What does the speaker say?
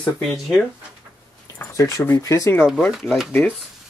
A page here, so it should be facing upward like this.